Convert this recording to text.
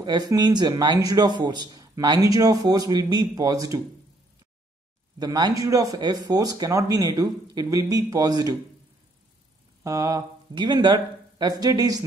F means magnitude of force. Magnitude of force will be positive. The magnitude of F force cannot be negative, it will be positive. Given that Fz is